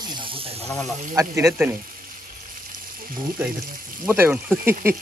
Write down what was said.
ಅತ್ತಿನ ಎತ್ತನೆ. ಭೂತ ಇದು. ಭೂತ ಉಂಟು.